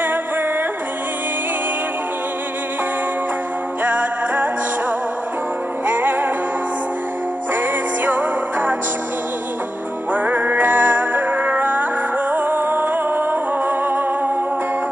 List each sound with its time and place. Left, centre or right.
3.8 s music: right
5.9 s music: right
7.5 s music: right
10.1 s music: right